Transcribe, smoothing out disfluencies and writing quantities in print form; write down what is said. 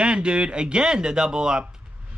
Again, dude, again, the double up.